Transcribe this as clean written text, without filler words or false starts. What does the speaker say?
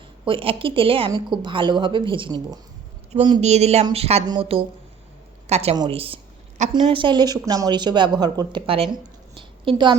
ওই একই তেলে আমি খুব ভালোভাবে ভেজে নিব এবং দিয়ে দিলাম স্বাদ মতো কাঁচামরিচ। আপনারা চাইলে শুকনা মরিচও ব্যবহার করতে পারেন, কিন্তু আমি